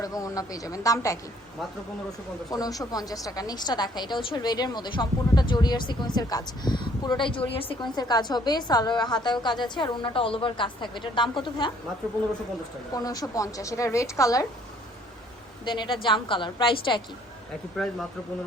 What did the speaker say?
এবং ওড়না পেয়ে যাবেন। দামটা কি? মাত্র 1550। 1550 টাকা। নেক্সটটা দেখা, এটা হচ্ছে রেডের মধ্যে, সম্পূর্ণটা জরিয়ার সিকোয়েন্সের কাজ, পুরোটাই জরিয়ার সিকোয়েন্সের কাজ হবে। সালোয়ার হাতায়ও কাজ আছে আর ওড়নাটা অল ওভার কাজ থাকবে। এটার দাম কত ভাইয়া? মাত্র 1550 টাকা। 1550। এটা রেড কালার, দেন এটা জাম কালার, প্রাইসটা একই? একই প্রাইস, মাত্র।